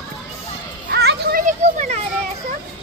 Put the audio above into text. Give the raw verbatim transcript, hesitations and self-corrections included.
आज होली क्यों मना रहे हैं सब?